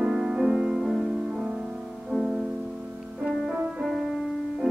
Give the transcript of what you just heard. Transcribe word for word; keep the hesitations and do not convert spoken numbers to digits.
(no speech)